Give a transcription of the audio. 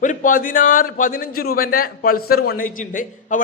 ഒരു 16-15 രൂപന്റെ പൾസർ 180 ഉണ്ട്. ആ.